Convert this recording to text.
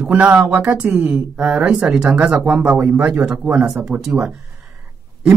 Kuna wakati rais alitangaza kwamba waimbaji watakuwa wanasapotiwa.